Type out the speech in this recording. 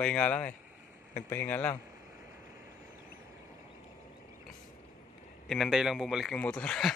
Pahinga lang eh. Nagpahinga lang. Inantay lang bumalik yung motor.